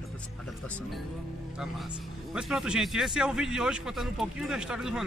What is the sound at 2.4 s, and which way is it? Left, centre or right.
Speech, centre.